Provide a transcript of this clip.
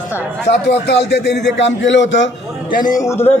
7 वाजता आलते, त्यांनी ते काम केलं होतं. त्यांनी उधळं.